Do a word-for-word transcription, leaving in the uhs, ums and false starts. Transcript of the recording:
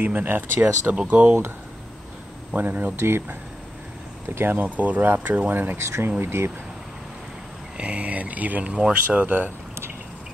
Beeman F T S Double Gold went in real deep. The Gamo Gold Raptor went in extremely deep, and even more so the